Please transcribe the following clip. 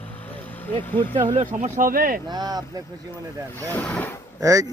এ খুচরা হলে সমস্যা হবে? না, আপনি খুশি মনে দেন, দেন। এই।